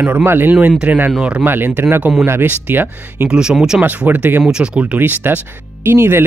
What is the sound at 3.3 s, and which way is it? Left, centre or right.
Speech, centre.